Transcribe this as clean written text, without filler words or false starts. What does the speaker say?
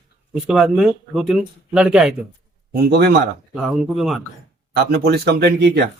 उसके बाद में दो तीन लड़के आए थे। उनको भी मारा? हाँ, उनको भी मारा। आपने पुलिस कंप्लेंट की क्या?